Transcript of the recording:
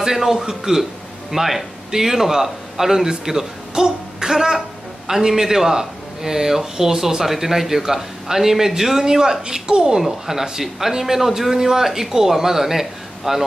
風の吹く前っていうのがあるんですけど、こっからアニメでは、放送されてないというか、アニメ12話以降の話、アニメの12話以降はまだね、